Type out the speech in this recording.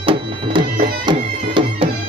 (no speech)